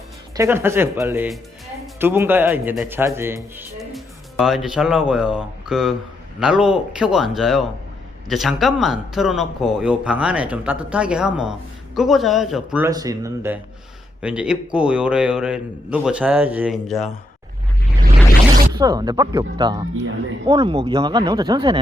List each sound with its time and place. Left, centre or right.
0.3 s a man's voice: centre
18.7 s speech: centre